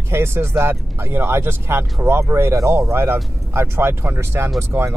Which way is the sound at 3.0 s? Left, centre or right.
Right.